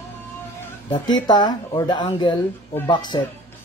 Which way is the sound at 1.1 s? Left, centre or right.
Centre.